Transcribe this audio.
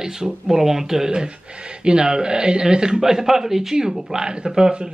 It's what I want to do. If you know, and it's a perfectly achievable plan. It's a perfectly